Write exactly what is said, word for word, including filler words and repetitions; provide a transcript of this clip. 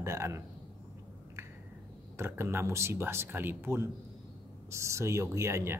Keadaan terkena musibah sekalipun seyogianya.